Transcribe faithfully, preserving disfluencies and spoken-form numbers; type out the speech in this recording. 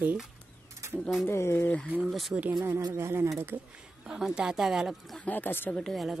இப்போ வந்து ரொம்ப சூரியன், அதனால் வேலை நடக்கு. பாவம் தாத்தா வேலை பார்க்காங்க, கஷ்டப்பட்டு வேலை.